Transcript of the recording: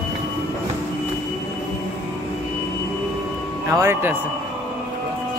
আবার একটা আছে।